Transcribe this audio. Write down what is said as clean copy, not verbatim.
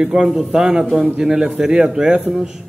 Του θάνατον την ελευθερία του έθνους.